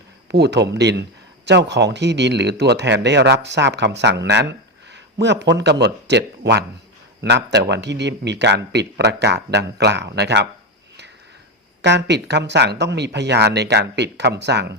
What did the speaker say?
ผู้ถมดิน เจ้าของที่ดินหรือตัวแทนได้รับทราบคำสั่งนั้น เมื่อพ้นกำหนด 7 วัน นับแต่วันที่มีการปิดประกาศดังกล่าวนะครับ การปิดคำสั่งต้องมีพยานในการปิดคำสั่ง